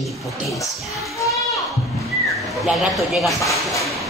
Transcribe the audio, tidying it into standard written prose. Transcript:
Omnipotencia. Y al rato llegas a.